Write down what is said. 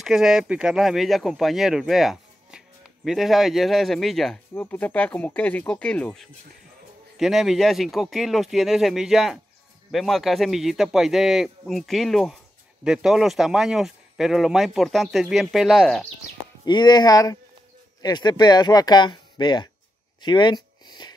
Que se debe picar la semilla, compañeros, vea. Mire esa belleza de semilla. Hijo de puta, pesa como que 5 kilos. Tiene semilla de 5 kilos, tiene semilla, vemos acá semillita pues ahí de 1 kilo, de todos los tamaños, pero lo más importante es bien pelada. Y dejar este pedazo acá, vea, ¿sí ven?